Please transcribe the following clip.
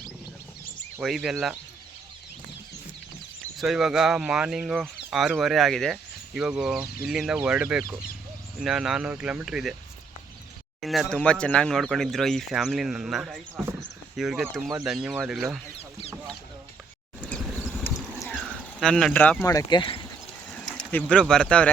ವೈಬೆಲ್ಲ. So ಇವಾಗ morning 6:30 ಆಗಿದೆ. ಇವಾಗ ಇಲ್ಲಿಂದ ಹೊರಡಬೇಕು. ಇನ್ನು 400 ಕಿಲೋಮೀಟ್ರ್ ಇದೆ. ಇನ್ನು ತುಂಬ ಚೆನ್ನಾಗಿ ನೋಡ್ಕೊಂಡಿದ್ರು ಈ ಫ್ಯಾಮ್ಲಿ ನನ್ನ. ಇವ್ರಿಗೆ ತುಂಬ ಧನ್ಯವಾದಗಳು. ನನ್ನ ಡ್ರಾಪ್ ಮಾಡೋಕ್ಕೆ ಇಬ್ಬರು ಬರ್ತಾವ್ರೆ.